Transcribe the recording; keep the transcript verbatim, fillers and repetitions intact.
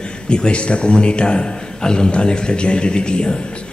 Di questa comunità, allontana il flagello di Dio.